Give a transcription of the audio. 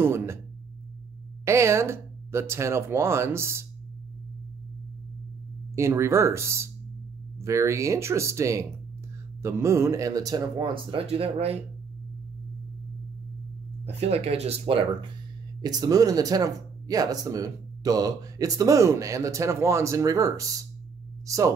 And the Ten of Wands in reverse. Very interesting. The Moon and the Ten of Wands. Did I do that right? I feel like I just, whatever. It's the Moon and the Ten of, yeah, that's the Moon. Duh. It's the Moon and the Ten of Wands in reverse. So